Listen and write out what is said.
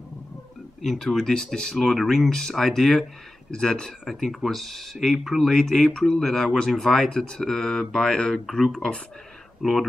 into this Lord of the Rings idea is that I think it was April, late April, that I was invited by a group of Lord of